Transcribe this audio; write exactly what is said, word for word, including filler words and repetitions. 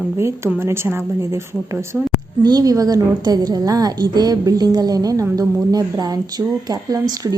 ತುಂಬಾ ಚೆನ್ನಾಗಿ ಬಂದಿದೆ ಫೋಟೋಸು. ನೀವು ಇವಾಗ ನೋಡ್ತಾ ಇದ್ದೀರಲ್ಲ, ಇದೇ ಬಿಲ್ಡಿಂಗಲ್ಲೇ ನಮ್ಮದು ಮೂರನೇ ಬ್ರ್ಯಾಂಚು ಕ್ಯಾಪ್ಲಮ್ ಸ್ಟುಡಿಯೋ.